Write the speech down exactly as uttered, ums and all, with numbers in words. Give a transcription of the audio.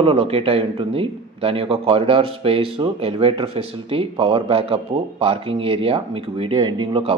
Locate అయి ఉంటుంది. దాని యొక్క corridor space, elevator facility, power backup, parking area మీకు వీడియో ఎండింగ్లో.